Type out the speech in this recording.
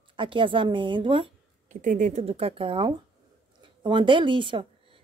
Aqui as amêndoas que tem dentro do cacau. É uma delícia, ó.